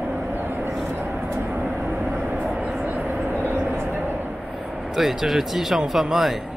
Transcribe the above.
对，这是机上贩卖。